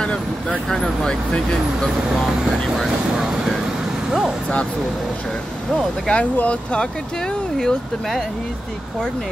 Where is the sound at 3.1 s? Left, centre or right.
Centre.